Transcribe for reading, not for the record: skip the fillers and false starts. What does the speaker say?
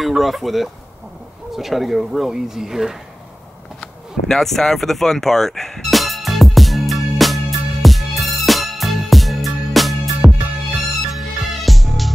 Too rough with it. So try to go real easy here. Now it's time for the fun part.